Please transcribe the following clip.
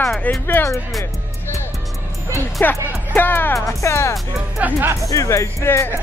Embarrassment. He's like, shit.